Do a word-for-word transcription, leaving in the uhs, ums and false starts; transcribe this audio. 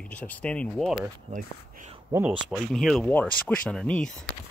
You just have standing water, like one little spot. You can hear the water squishing underneath.